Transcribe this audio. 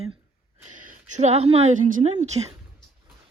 Şura akmıyor incine mi ki?